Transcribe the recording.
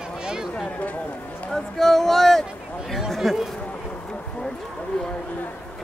Let's go, Wyatt!